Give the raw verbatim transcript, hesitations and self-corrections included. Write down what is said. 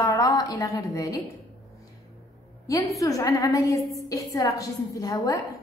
إلى غير ذلك. ينتج عن عملية احتراق جسم في الهواء.